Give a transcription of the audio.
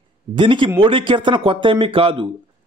దీనికి మోడీ కీర్తన కొత్త ఏమీ కాదు.